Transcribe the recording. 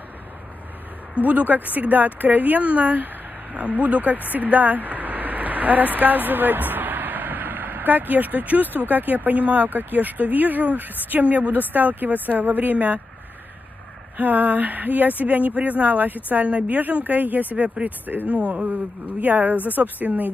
Буду, как всегда, откровенна, буду, как всегда, рассказывать, как я что чувствую, как я понимаю, как я что вижу, с чем я буду сталкиваться во время... Я себя не признала официально беженкой, я за собственные